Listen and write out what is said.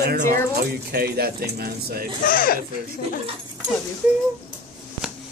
I don't know how you carry that thing, man. It's like, it's not good for your shoulder. Love you.